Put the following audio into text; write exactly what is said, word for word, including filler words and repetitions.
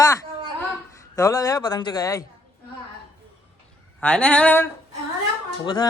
ધવલા લે, પતંગ ચગાય. હા ને, હે બધા.